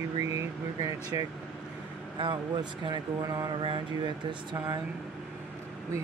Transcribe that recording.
Read. We're going to check out what's kind of going on around you at this time. We